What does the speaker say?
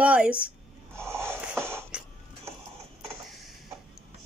Guys.